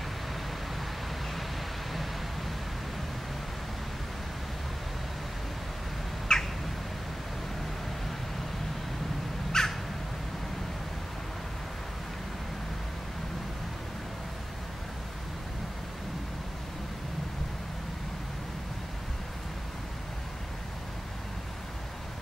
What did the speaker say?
(no speech)